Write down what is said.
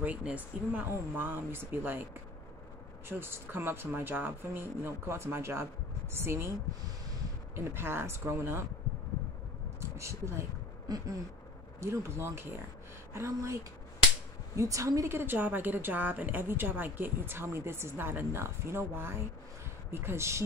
Greatness. Even my own mom used to be like, she'll come up to my job for me, you know, come up to my job to see me in the past growing up. She'll be like, mm-mm, you don't belong here. And I'm like, you tell me to get a job, I get a job, and every job I get, you tell me this is not enough. You know why? Because she